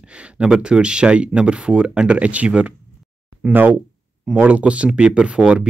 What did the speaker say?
Number third, shy. Number four, underachiever. Now, model question paper for